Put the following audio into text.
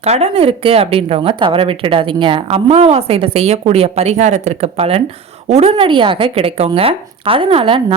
கடன் இருக்கு அப்படின்றவங்க தவற விட்டுடாதீங்க. அமாவாசையில செய்யக்கூடிய பரிகாரத்திற்கு பலன் உடனடியாக கிடைக்குங்க. அதனால